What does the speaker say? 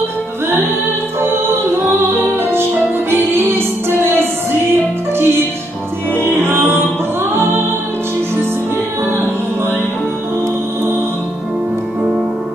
В эту ночь у берестяной зыбки ты оплачешь измену мою.